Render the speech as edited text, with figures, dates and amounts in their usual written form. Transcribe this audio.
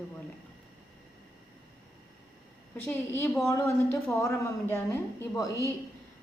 ഇതുപോലെ. പക്ഷേ ഈ ബോൾ വന്നിട്ട് 4 mm ആണ്. ഈ.